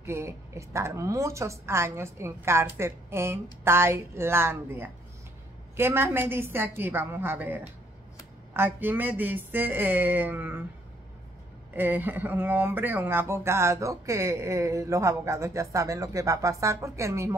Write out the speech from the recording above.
Que estar muchos años en cárcel en Tailandia. ¿Qué más me dice aquí? Vamos a ver. Aquí me dice un hombre, un abogado, que los abogados ya saben lo que va a pasar porque el mismo